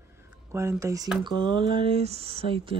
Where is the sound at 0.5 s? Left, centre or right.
Centre.